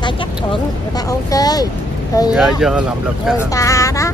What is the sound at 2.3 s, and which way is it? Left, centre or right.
Speech, centre.